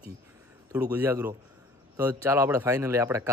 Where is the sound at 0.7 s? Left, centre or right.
Centre.